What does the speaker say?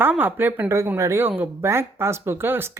Form apply பண்ணுறதுக்கு முன்னாடியே உங்கள் பேங்க் பாஸ்புக்கை.